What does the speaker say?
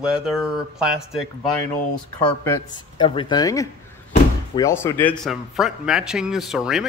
Leather, plastic, vinyls, carpets, everything. We also did some front matching ceramic.